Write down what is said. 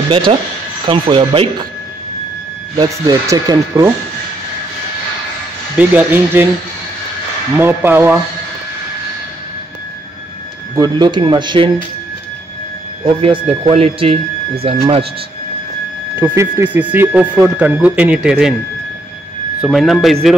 Better come for your bike. That's the Tekken Pro. Bigger engine, more power, good looking machine. Obvious, the quality is unmatched. 250cc off-road, can go any terrain. So my number is 0.